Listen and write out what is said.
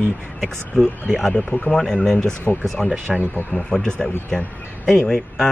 Exclude the other Pokemon and then just focus on that shiny Pokemon for just that weekend. Anyway,